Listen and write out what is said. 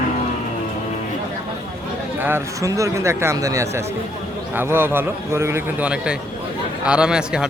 আর সুন্দর কিন্তু একটা আমদানি আছে আজকে, আবহাওয়া ভালো, গরুগুলি কিন্তু অনেকটাই আরামে আজকে হাট।